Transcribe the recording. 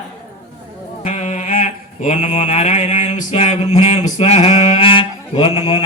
ఓం నమో నారాయణాయ నమః స్వాహ. బ్రహ్మణాయ నమః స్వాహ. ఓం నమో.